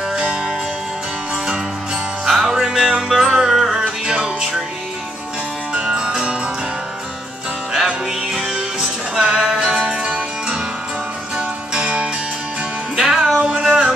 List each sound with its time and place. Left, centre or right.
0.3 s music: centre
2.2 s music: centre
5.9 s music: centre
7.7 s music: centre
11.7 s music: right